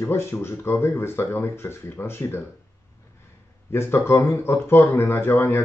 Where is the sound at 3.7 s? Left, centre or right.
Left.